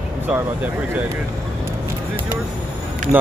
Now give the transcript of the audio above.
I'm sorry about that. Appreciate it. Is this yours? No.